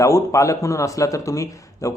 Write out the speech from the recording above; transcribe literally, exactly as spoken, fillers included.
Doubt पालक म्हणून असला तर तुम्ही लवकर.